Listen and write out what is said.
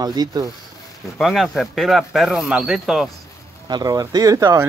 Malditos. Y pónganse pila, perros malditos. Al Robertillo ahorita va a venir.